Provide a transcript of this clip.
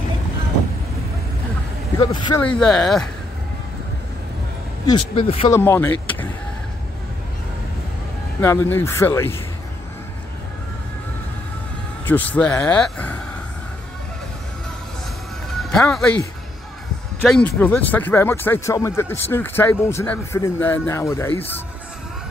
You've got the Philly there. Used to be the Philharmonic. Now the new Philly. Just there. Apparently, James Brothers, thank you very much, they told me that the snooker tables and everything in there nowadays.